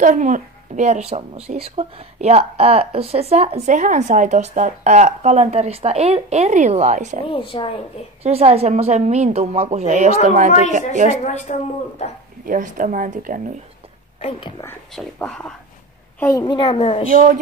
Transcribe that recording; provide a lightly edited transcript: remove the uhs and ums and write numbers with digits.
Tuossa mun vieressä on mun sisko. Ja sehän sai tosta kalenterista erilaisen. Niin sainkin. Se sai semmoisen mintun makuisen, josta mä en Maistaa multa. Josta mä en tykännyt yhtään. Enkä mä. Se oli pahaa. Hei, minä myös. Joo.